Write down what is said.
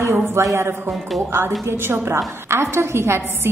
Of YRF Homco Aditya Chopra after he had